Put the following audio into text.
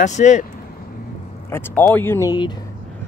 That's it. That's all you need.